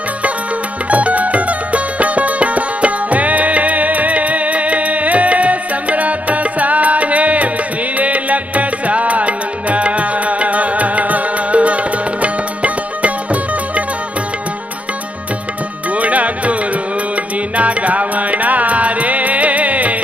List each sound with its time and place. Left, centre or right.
0.8 s music: right
15.9 s music: right
17.6 s music: right